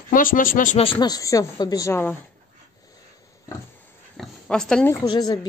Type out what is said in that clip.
Маш, маш, маш, маш, маш, все, побежала. Остальных уже забили.